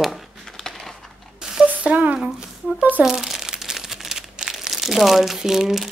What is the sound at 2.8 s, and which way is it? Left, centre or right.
Shuffling cards, right.